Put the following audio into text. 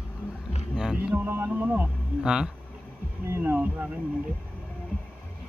Yan. Linaw ng ano mo, no? Ha? Linaw sa akin, hindi.